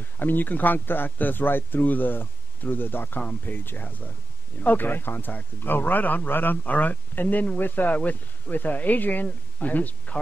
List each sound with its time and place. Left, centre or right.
0.2 s speech: left